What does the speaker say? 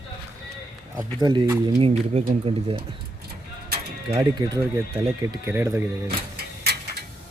ಹಬ್ಬದಲ್ಲಿ ಹೆಂಗೆ ಹೆಂಗೆ ಇರಬೇಕು ಅಂದ್ಕೊಂಡಿದ್ದೆ, ಗಾಡಿ ಕೆಟ್ಟರೋರಿಗೆ ತಲೆ ಕೆಟ್ಟು ಕೆರೆ ಹಿಡ್ದೋಗಿದೆ.